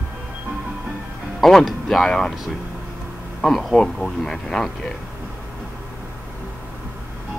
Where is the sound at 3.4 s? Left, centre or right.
Centre.